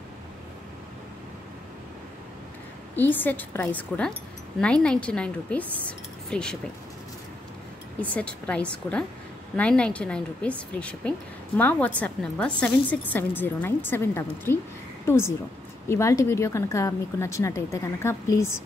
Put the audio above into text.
ఈ set price కూడా 999 rupees free shipping. ఈ సెట్ ప్రైస్ కూడా 999 rupees free shipping. మా WhatsApp number 7670973320. ఇవాళ వీడియో కనుక మీకు నచ్చినట్టయితే కనుక ప్లీజ్.